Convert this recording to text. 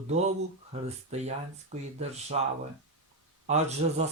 Будову християнської держави. Адже за